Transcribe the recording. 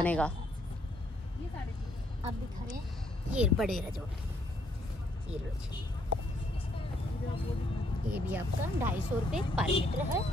बनेगा। अब दिखा रहे हैं ये बड़े रजोट, ये लो जी, ये भी आपका 250 रुपये पर मीटर है।